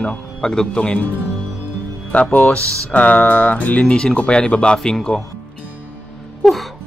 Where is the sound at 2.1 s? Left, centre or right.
Left.